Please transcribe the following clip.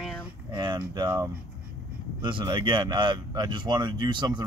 And listen, again, I just wanted to do something.